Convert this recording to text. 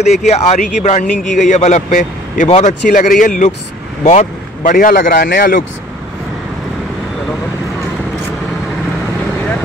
देखिए आरी की ब्रांडिंग की गई है बल्ब पे, ये बहुत अच्छी लग रही है, लुक्स बहुत बढ़िया लग रहा है, नया लुक्स।